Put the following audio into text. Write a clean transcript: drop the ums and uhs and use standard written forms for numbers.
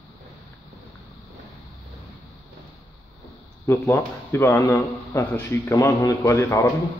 نطلع بيبقى عندنا آخر شيء كمان هون تواليت عربي.